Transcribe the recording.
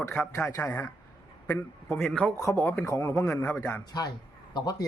ครับใช่ใช่ฮะ เป็นผมเห็นเขาบอกว่าเป็นของหลวงพ่อเงินครับอาจารย์ ใช่หลวงพ่อเตีย